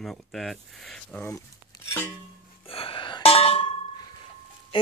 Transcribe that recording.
Out with that.